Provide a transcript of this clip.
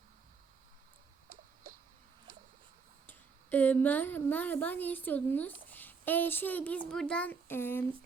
Merhaba, ne istiyordunuz? Biz buradan.